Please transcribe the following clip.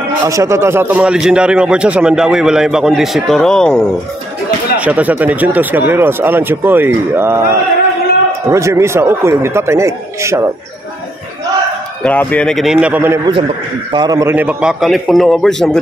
Shout out sa atong mga legendary mga birds sa Mandaue, wala iba kundi si Torong. Shout out sa ni Juntos Cabreros, Alan Chukoy, Roger Misa, Ukoy, ug ni Tatay Nick. Shout out. Grabe na kanina pa man birds para marin bakbakan ni puno mga birds.